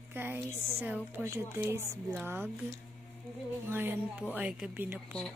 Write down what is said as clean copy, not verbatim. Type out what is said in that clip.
Guys, so for today's vlog, ngayon po ay gabi na po.